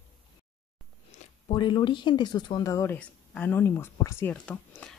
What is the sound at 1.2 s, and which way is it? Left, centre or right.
A woman's voice, left.